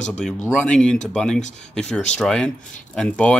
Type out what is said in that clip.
Will be running into Bunnings if you're Australian and buy.